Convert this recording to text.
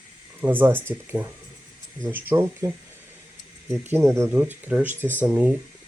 Застібки, защолки, які не дадуть кришці самій.